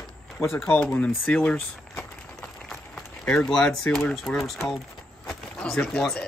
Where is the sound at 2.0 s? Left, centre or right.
Centre.